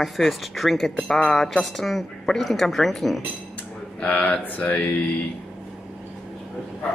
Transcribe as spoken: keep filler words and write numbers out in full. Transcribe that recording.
My first drink at the bar. Justin, what do you think I'm drinking? Uh, it's a